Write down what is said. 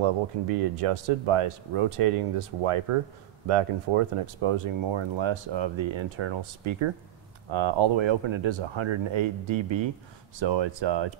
Level can be adjusted by rotating this wiper back and forth and exposing more and less of the internal speaker. All the way open, it is 108 dB, so it's